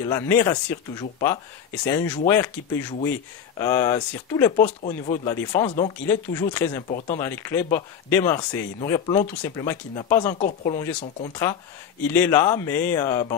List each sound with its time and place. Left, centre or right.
0.0 s speech: centre
4.8 s speech: centre
5.2 s speech: centre
10.4 s speech: left
10.8 s speech: centre